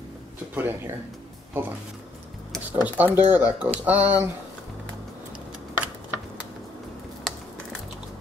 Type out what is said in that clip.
To put in here. Hold on. This goes under, that goes on.